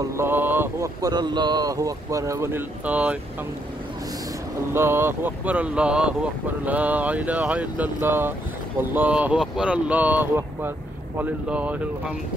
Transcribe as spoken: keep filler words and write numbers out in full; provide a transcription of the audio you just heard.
अल्लाहु अकबर अल्लाहु अकबर वलिल्लाहिल हम्द। अल्लाहु अकबर अल्लाहु अकबर ला इलाहा इल्लल्लाह वल्लाहु अकबर अल्लाहु अकबर वलिल्लाहिल हम्द।